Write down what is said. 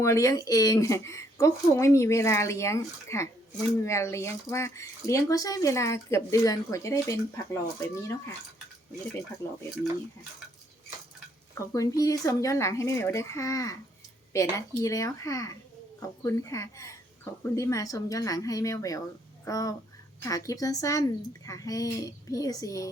วเลี้ยงเอง ก็คงไม่มีเวลาเลี้ยงค่ะ ไม่มีเวลาเลี้ยงเพราะว่าเลี้ยงก็ใช้เวลาเกือบเดือนกว่าจะได้เป็นผักหลอกแบบนี้เนาะค่ะกว่าจะได้เป็นผักหลอกแบบนี้ค่ะ ขอบคุณพี่ที่ชมย้อนหลังให้แม่เหมียวด้วยค่ะ8 นาทีแล้วค่ะ ขอบคุณค่ะ ขอบคุณที่มาชมย้อนหลังให้แม่แหววก็ฝากคลิปสั้นๆ ค่ะให้พี่ซี